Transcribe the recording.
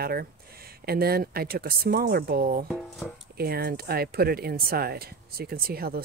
And then I took a smaller bowl and I put it inside. So you can see how those